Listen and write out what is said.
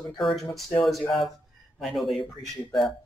Encouragement still as you have, and I know they appreciate that.